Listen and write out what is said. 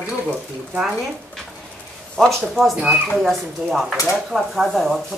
Drugo pitanje, opšte poznato, ja sam to javno rekla, kada je otvoren